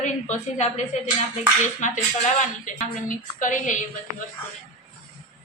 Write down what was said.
કરીને પછી જ આપણે છે તેને આપણે ગેસ માથે ચડાવવાનું છે. આપણે મિક્સ કરી લઈએ બધી વસ્તુને.